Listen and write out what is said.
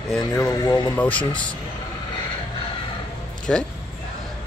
In your little world of motions. Okay.